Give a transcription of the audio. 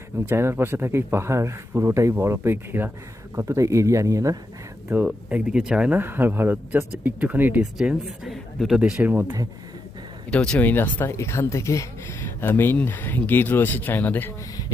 এবং চায়নার পাশে থাকে এই পাহাড়, পুরোটাই বরফে ঘেরা, কতটা এরিয়া নিয়ে না। তো একদিকে চায়না আর ভারত, জাস্ট একটুখানি ডিস্টেন্স দুটো দেশের মধ্যে। এটা হচ্ছে মেইন রাস্তা, এখান থেকে মেইন গেট রয়েছে চায়নাদের।